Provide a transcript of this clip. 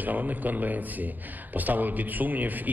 Міжнародних конвенцій, поставили під сумнів.